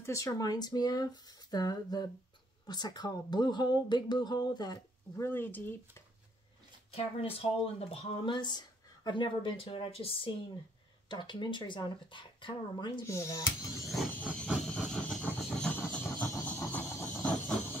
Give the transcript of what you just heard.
This reminds me of the what's that called? Blue hole, big blue hole, that really deep cavernous hole in the Bahamas. I've never been to it. I've just seen documentaries on it, but that kind of reminds me of that.